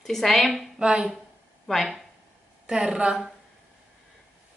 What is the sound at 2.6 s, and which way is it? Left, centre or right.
Speech, centre.